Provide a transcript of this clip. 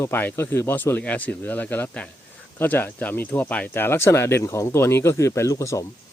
ทั่วไปก็คือ boswellic acid หรืออะไรก็แล้วแต่ ก็จะมีทั่วไป แต่ลักษณะเด่นของตัวนี้ก็คือเป็นลูกผสม